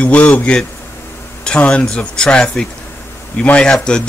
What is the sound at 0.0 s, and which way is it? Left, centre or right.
Speech, left.